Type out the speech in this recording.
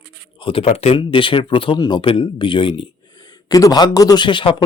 হতে পারতেন দেশের প্রথম নোবেল বিজয়িনী, কিন্তু ভাগ্যদোষে সাফল্য।